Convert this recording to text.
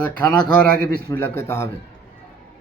খানা খাওয়ার আগে বিসমিল্লাহ করতে হবে।